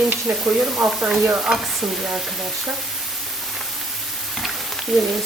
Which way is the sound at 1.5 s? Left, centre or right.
Centre.